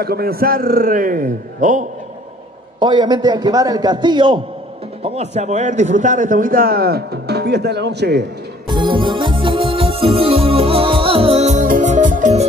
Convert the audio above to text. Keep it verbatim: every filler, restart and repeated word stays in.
A comenzar, ¿no? Obviamente a quemar el castillo. Vamos a poder disfrutar de esta bonita fiesta de la noche.